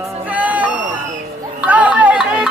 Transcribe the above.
Սամվելի։